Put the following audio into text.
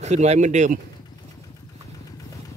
ขึ้นไว้เหมือนเดิม